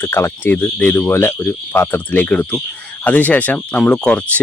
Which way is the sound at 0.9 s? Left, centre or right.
Left.